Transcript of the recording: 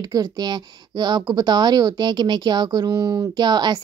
करते हैं, आपको बता रहे होते हैं कि मैं क्या करूं, क्या ऐसे।